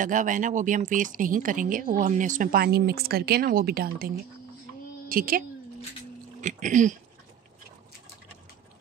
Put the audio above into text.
लगा हुआ है ना, वो भी हम वेस्ट नहीं करेंगे, वो हमने उसमें पानी मिक्स करके ना वो भी डाल देंगे, ठीक है।